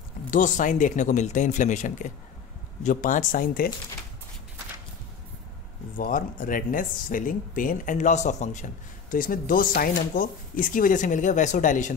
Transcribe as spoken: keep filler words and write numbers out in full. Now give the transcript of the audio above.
दो साइन देखने को मिलते हैं इन्फ्लेमेशन के। जो पांच साइन थे, warm, redness, swelling, pain and loss of function, तो इसमें दो साइन हमको इसकी वजह से मिल गए, वैसोडाइलेशन।